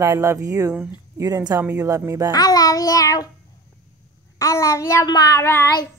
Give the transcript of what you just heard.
I love you. You didn't tell me you love me back. I love you. I love you, Mommy.